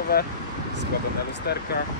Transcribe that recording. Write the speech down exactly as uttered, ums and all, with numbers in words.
Składane lusterka.